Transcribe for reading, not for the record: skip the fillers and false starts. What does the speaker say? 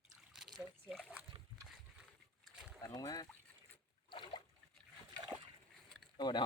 ตัดลงมา โอ้เดี๋ยว